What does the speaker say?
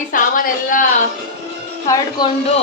ಸಾಮಾನೆಲ್ಲ ಹರಡ್ಕೊಂಡು.